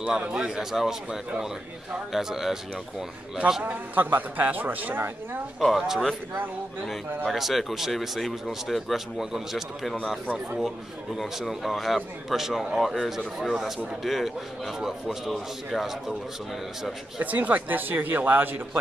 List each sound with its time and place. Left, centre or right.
0.3 s speech: centre
3.6 s a woman's voice: right
5.6 s speech: centre
7.2 s speech: centre
11.1 s speech: centre
17.2 s a woman's voice: right